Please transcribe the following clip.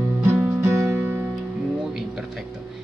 Muy bien, perfecto.